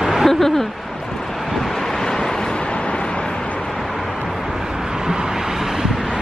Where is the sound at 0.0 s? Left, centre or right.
Centre.